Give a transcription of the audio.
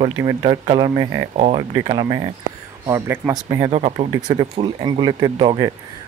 Quality में dark colour में है और ग्रे कलर में है और ब्लैक मास्क में है डॉग। आप लोग देख सकते हैं फुल एंगुलेटेड डॉग है।